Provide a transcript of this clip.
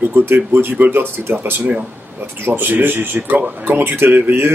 Le côté bodybuilder, tu étais un passionné, hein. T'es toujours un passionné. Comment tu t'es réveillé?